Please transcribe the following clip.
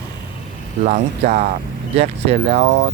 หลังจากแยกเสร็จแล้ว